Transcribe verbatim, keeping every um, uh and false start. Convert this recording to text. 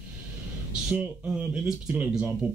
So um, in this particular example,